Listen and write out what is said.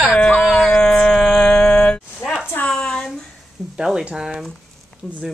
Nap time. Belly time. Zoom.